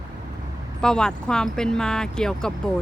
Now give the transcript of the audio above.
ประวัติความเป็นมาเกี่ยวกับโบสถ์